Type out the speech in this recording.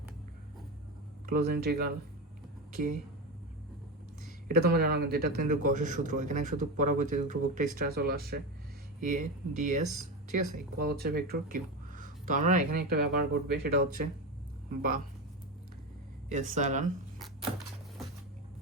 Close integral কে। এটা তোমরা জানো কিন্তু, এটা কিন্তু গসের সূত্র। এখানে শুধু পরাবৈদ্যুতিক ধ্রুবকটা এক্সট্রা চলে আসছে, এ ডিএস, ঠিক আছে, ইকুয়াল হচ্ছে ভেক্টর কিউ। তো আমরা এখানে একটা ব্যাপার ঘটবে, সেটা হচ্ছে বা এপসাইলন।